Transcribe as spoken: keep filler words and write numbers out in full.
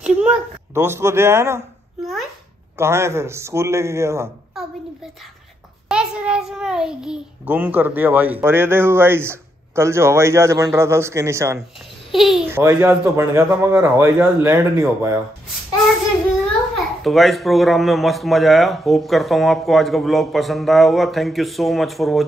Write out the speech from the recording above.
दोस्त को दिया है ना? नहीं। कहाँ है फिर? स्कूल लेके गया था? अभी नहीं पता मेरे को। ऐसे ऐसे में होएगी। गुम कर दिया भाई। और ये देखो गाइस, कल जो हवाई जहाज बन रहा था उसके निशान। हवाई जहाज तो बन गया था मगर हवाई जहाज लैंड नहीं हो पाया। तो गाइस प्रोग्राम में मस्त मजा आया। होप करता हूँ आपको आज का व्लॉग पसंद आया होगा। Thank you so much for watching.